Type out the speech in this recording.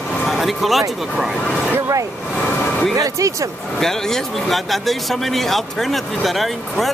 An ecological crime. You're right. We got to teach them. Yes, and there's so many alternatives that are incredible.